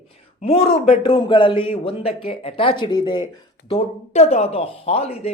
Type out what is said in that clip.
ಮೂರು ಬೆಡ್ರೂಮ್ಗಳಲ್ಲಿ ಒಂದಕ್ಕೆ ಅಟ್ಯಾಚ್ಡ್ ಇದೆ. ದೊಡ್ಡದಾದ ಹಾಲ್ ಇದೆ.